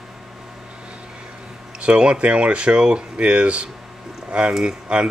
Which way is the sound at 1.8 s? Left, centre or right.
Right.